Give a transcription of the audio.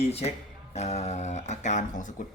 เช็ค อาการของสกูต